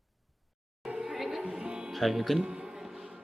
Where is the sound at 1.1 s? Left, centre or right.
Centre.